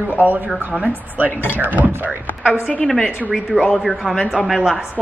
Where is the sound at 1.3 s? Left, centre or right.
Left.